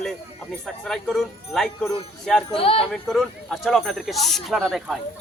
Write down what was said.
আপনি সাবস্ক্রাইব করুন, লাইক করুন, শেয়ার করুন, কমেন্ট করুন। আর চলো আপনাদেরকে খেলাটা দেখাই।